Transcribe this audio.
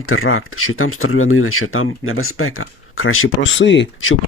Теракт, що там стрілянина, що там небезпека. Краще проси, щоб